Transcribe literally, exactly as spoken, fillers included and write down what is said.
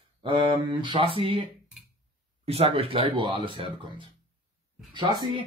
Ähm, Chassis, ich sage euch gleich, wo ihr alles herbekommt. Chassis.